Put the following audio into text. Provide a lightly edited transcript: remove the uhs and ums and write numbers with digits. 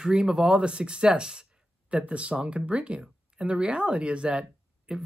Dream of all the success that this song can bring you. And the reality is that it